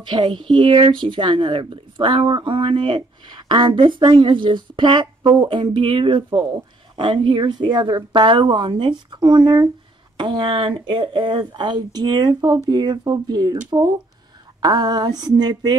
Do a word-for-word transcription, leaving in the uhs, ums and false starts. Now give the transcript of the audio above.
Okay, here she's got another blue flower on it. And this thing is just packed full and beautiful. And here's the other bow on this corner. And it is a beautiful, beautiful, beautiful uh, Snippy.